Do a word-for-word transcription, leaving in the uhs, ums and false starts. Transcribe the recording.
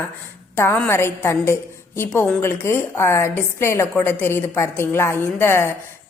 தாமரை தண்டு. இப்போ உங்களுக்கு டிஸ்பிளேல கூட தெரியுது பார்த்தீங்களா? இந்த.